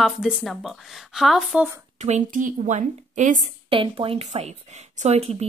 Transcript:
Half this number. Half of 21 is 10.5. So it will be